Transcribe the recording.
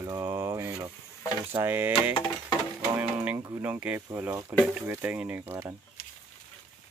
Bolo, ini lho. Susah wong ning gunung ke bolo golek duit ngene kelaran.